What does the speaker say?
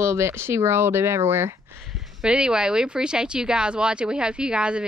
Little bit. She rolled him everywhere. But anyway, we appreciate you guys watching. We hope you guys have